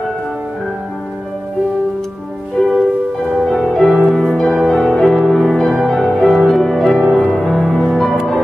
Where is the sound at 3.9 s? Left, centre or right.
Centre.